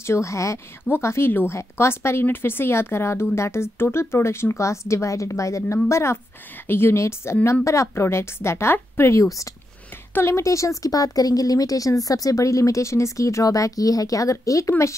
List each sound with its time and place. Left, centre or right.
0.0 s a woman's voice: left
9.2 s a woman's voice: left
10.1 s a woman's voice: left
10.8 s a woman's voice: left